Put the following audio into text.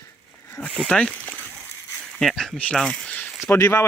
A tutaj? Nie, myślałem. Spodziewałem.